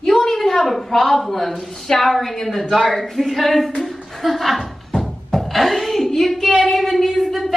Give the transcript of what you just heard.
You won't even have a problem showering in the dark because you can't even use the